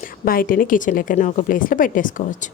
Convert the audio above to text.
బయటనే కిచెన్ ఎక్కడైనా ఒక ప్లేస్లో పెట్టేసుకోవచ్చు.